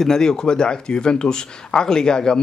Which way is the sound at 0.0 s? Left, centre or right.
Centre.